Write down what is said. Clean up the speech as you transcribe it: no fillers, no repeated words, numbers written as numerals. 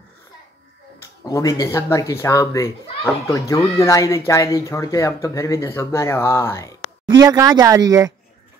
वो भी दिसंबर की शाम में। हम तो जून जुलाई में चाय नहीं छोड़ते, अब तो फिर भी दिसंबर है भाई। दिया कहाँ जा रही है?